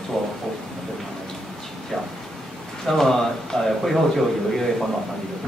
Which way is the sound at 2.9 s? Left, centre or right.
Centre.